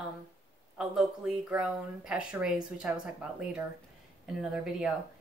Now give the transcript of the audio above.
A locally grown, pasture raised, which I will talk about later in another video.